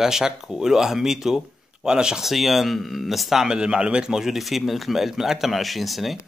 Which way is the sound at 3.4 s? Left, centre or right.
Right.